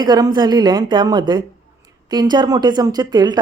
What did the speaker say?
गरम झालेली आहे, त्यामध्ये 3-4 मोठे चमचे तेल.